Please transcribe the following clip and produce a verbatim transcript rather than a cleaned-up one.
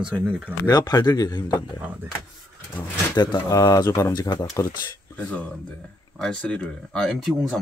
서 있는 게 편합니다. 내가 팔 들기가 힘든데. 아, 네. 어, 됐다. 아주 바람직하다. 그렇지. 그래서 네. 알쓰리를 아 엠티 공삼.